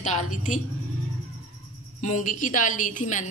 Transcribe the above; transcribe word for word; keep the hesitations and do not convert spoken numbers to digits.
दाल ली थी, मूंगी की दाल ली थी मैंने।